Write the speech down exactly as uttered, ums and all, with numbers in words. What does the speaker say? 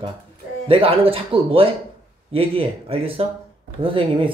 네. 내가 아는 거 자꾸 뭐해? 얘기해. 알겠어? 선생님이.